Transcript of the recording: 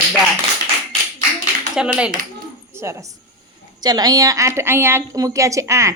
જોરદાર. ચલો, લઈ લો. સરસ. ચલો, અહીંયા 8, અહીંયા મૂક્યા છે 8.